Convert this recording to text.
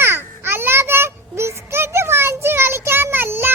അല്ലാതെ ബിസ്ക്കറ്റ് വാങ്ങിച്ച് കളിക്കാനല്ല.